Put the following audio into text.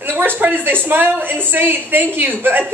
And the worst part is they smile and say thank you, but I